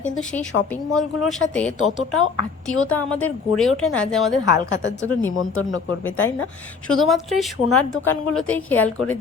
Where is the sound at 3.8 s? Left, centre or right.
Centre.